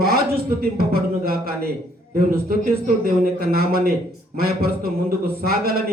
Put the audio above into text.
రాజు స్తుతింపబడునుగా. కానీ దేవుని స్తుతిస్తూ దేవుని యొక్క నామాన్ని మహిమపరుస్తూ ముందుకు సాగాలని.